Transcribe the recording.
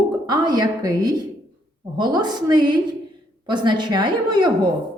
А який? Голосний. Позначаємо його.